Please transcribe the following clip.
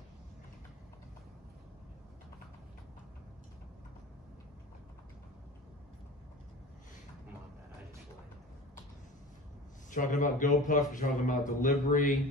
Talking about GoPuff, you're talking about delivery.